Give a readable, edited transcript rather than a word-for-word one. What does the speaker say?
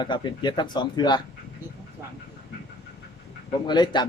แล้วก็เป็นเจ็ดทั้งสองเทือ เจ็ดทั้งสองเทื่อ ผมก็เลยจำ